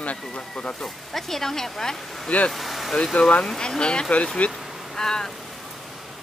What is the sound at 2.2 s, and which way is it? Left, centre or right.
Speech, left.